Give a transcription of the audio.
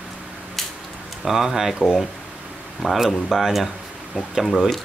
Đó, hai cuộn, mã là 13 nha, 150.